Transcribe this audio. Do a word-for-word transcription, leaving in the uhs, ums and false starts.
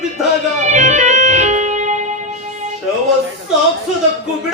ಬಿದ್ದಾಗ ಶವ ಸಾಕ್ಸೋದಕ್ಕೂ ಬಿಡ.